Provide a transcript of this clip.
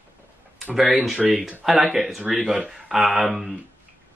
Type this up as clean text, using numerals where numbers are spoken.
Very intrigued. I like it. It's really good.